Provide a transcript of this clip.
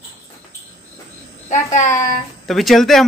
टाटा। तो अभी चलते हैं हम।